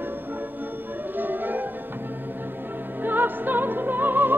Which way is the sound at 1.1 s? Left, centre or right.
Right.